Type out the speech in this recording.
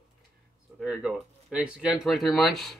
So there you go. Thanks again, 23 Munch.